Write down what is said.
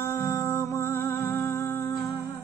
আমার।